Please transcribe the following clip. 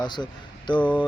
तो।